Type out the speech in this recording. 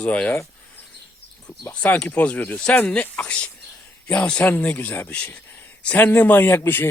Ya. Bak sanki poz veriyor. Sen ne... Ya sen ne güzel bir şey. Sen ne manyak bir şey.